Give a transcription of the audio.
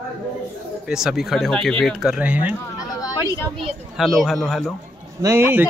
पे सभी खड़े होके वेट कर रहे हैं। Hello hello hello. नहीं।